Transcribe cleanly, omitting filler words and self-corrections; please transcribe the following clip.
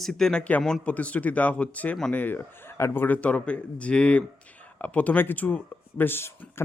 সিতে নাকি এমন প্রতিশ্রুতি দেওয়া হচ্ছে, মানে অ্যাডভোকেটের তরফে, যে প্রথমে কিছু বেশ।